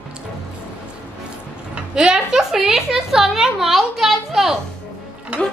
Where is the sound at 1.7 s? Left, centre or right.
Centre.